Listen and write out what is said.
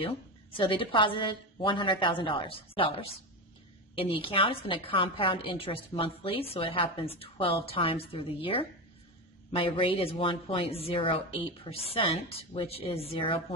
So they deposited $100,000 in the account. It's going to compound interest monthly, so it happens 12 times through the year. My rate is 1.08%, which is 0.